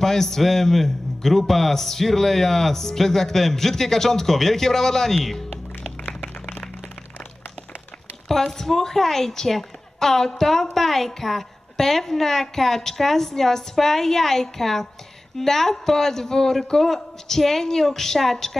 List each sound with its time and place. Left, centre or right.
0.0 s a woman's voice: centre
6.0 s a sound: left
8.3 s a woman's voice: centre